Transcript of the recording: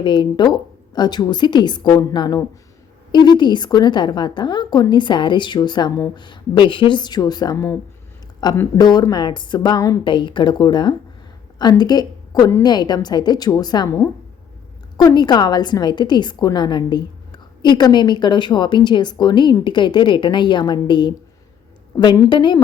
ఏంటో చూసి తీసుకుంటున్నాను. ఇవి తీసుకున్న తర్వాత కొన్ని శారీస్ చూసాము, బెడ్షీట్స్ చూసాము, డోర్ మ్యాట్స్ బాగుంటాయి ఇక్కడ కూడా. అందుకే కొన్ని ఐటమ్స్ అయితే చూసాము, కొన్ని కావాల్సినవి అయితే తీసుకున్నానండి. ఇక మేము ఇక్కడ షాపింగ్ చేసుకొని ఇంటికైతే రిటర్న్ అయ్యామండి. వెంటనే.